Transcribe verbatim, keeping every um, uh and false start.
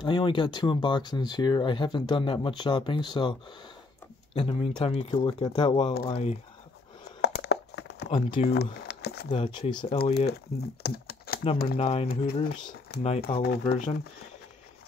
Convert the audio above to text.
I only got two unboxings here. I haven't done that much shopping, so in the meantime you can look at that while I undo the Chase Elliott number nine Hooters Night Owl version.